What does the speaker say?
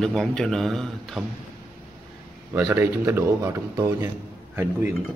Nước mắm cho nó thấm. Và sau đây chúng ta đổ vào trong tô nha. Hình quý vị cũng.